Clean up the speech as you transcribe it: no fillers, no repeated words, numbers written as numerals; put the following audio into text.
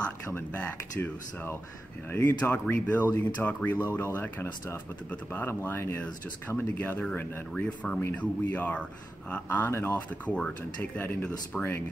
Coming back too. So, you can talk rebuild, you can talk reload, all that kind of stuff. But the bottom line is just coming together and reaffirming who we are on and off the court, and take that into the spring.